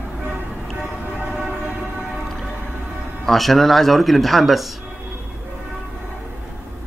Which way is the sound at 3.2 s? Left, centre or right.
Centre.